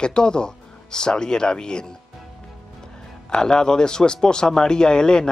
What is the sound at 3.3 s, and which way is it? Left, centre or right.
Speech, left.